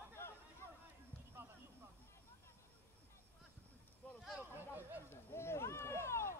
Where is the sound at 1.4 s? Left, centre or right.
Right.